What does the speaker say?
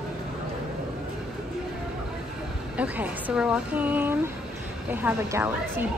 Okay, so we're walking. They have a Galaxy.